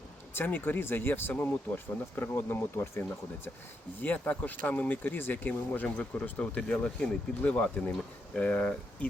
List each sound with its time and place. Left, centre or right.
0.3 s speech: left
4.0 s speech: left